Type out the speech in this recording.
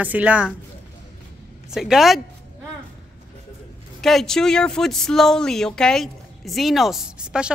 Sila. Is it good? Okay, chew your food slowly, okay? Xenos, special.